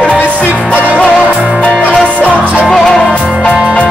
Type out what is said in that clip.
Il fait si froid dehors, ressentiment.